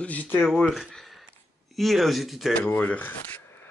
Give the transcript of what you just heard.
Die zit tegenwoordig. Hier zit hij tegenwoordig.